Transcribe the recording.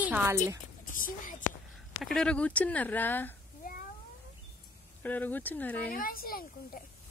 చాలే. అక్కడ ఎవరో కూర్చున్నారా? అక్కడ ఎవరో కూర్చున్నారే. అనుకుంటా.